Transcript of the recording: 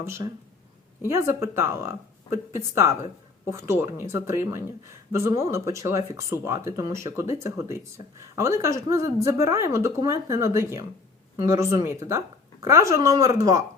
Вже. Я запитала підстави повторні затримання. Безумовно, почала фіксувати, тому що куди це годиться. А вони кажуть: ми забираємо, документ не надаємо. Ви розумієте, так? Кража номер два.